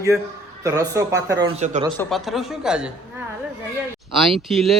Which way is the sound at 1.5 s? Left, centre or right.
Right.